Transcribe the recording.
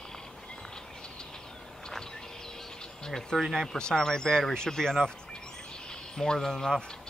I got 39% of my battery. Should be enough, more than enough.